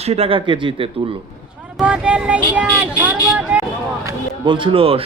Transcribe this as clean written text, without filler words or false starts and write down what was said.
80 টাকা কেজি তেঁতুল। বলছিল।